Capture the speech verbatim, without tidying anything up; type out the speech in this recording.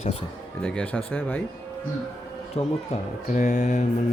আছে, এটা গ্যাস আছে ভাই, চমৎকার এখানে। মানে।